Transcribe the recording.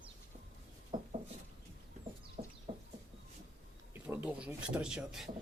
І продовжують втрачати.